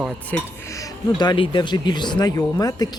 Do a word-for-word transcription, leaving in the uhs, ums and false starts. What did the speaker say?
двадцять. Ну, далі йде вже більш знайоме. Такі.